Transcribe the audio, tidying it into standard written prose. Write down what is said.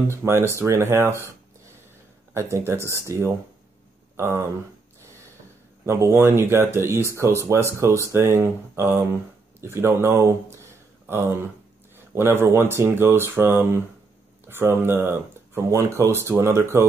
Minus 3.5. I think that's a steal. Number one, you got the East Coast, West Coast thing. If you don't know, whenever one team goes from one coast to another coast,